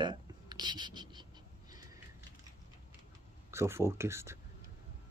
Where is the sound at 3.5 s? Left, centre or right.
Centre.